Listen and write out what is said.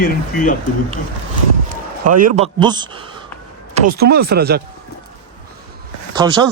Yerim tüy yaptı bu. Hayır bak buz postumu ısıracak. Tavşan.